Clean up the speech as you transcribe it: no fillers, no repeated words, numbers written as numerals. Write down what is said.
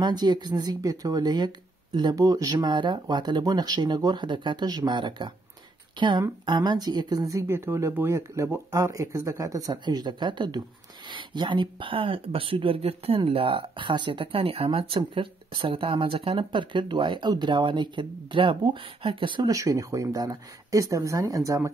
ئامانجی x نزیک بێتەوە لە یەک لە بۆ ژمارە، واتە لە بۆ نەخشەی نەگۆڕ دەکاتە ژمارەکە. کەم ئامانجی x نزیک بێتەوە لە بۆ یەک لە بۆ R x دەکاتە چەند؟ ئەویش دەکاتە دوو. یعنی بە سوود وەرگرتن لە خاصیەتەکانی ئامانج چم کرد؟ سەرەتا ئامانجەکانم پەر کرد، دوای ئەو دراوانەی کە درابوو هەر کەسە و لە شوێنی خۆیم دانا. ئێستا بزانین ئەنجامەکە.